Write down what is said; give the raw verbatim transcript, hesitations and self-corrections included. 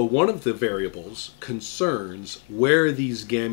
One of the variables concerns where these gametes